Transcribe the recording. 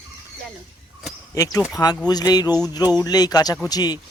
কেন? একটু ফাঁক বুঝলেই, রৌদ্র উঠলেই কাচাকুচি।